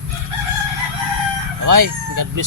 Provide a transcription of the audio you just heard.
Bye-bye. God bless.